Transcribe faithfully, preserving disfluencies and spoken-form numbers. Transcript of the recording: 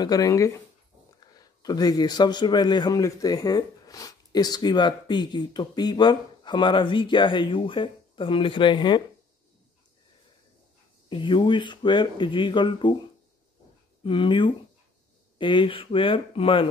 करेंगे। तो देखिए सबसे पहले हम लिखते हैं इसकी बात P की, तो P पर हमारा V क्या है, U है, तो हम लिख रहे हैं u square is equal to mu a square minus.